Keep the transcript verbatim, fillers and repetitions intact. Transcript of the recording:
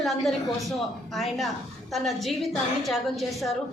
అందరి కోసం ఆయన తన జీవితాన్ని త్యాగం చేశారు.